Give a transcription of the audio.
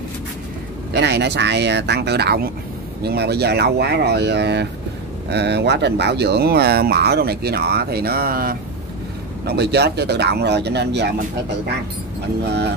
Cái này nó xài tăng tự động, nhưng mà bây giờ lâu quá rồi, quá trình bảo dưỡng mở đồ này kia nọ thì nó bị chết cái tự động rồi, cho nên giờ mình phải tự tăng. Mình.